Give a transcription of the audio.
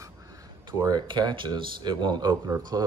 to where it catches, it won't open or close.